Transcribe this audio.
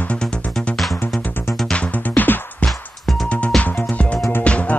Jag går.